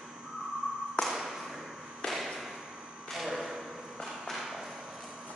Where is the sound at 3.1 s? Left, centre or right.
Centre.